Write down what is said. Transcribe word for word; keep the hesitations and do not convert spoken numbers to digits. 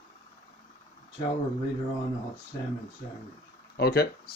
Tell her later on about salmon sandwich. Okay.